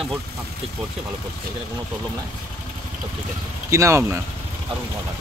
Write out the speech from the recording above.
Vote ঠিক পড়ছে, ভালো পড়ছে, এখানে কোনো প্রবলেম নাই, সব ঠিক আছে। কি নাম আপনার? অরুণ কুমার।